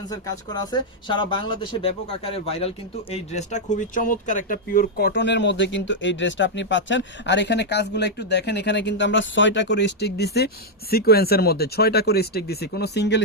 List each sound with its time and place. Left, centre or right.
0.1 s speech: centre; by 13.2 s left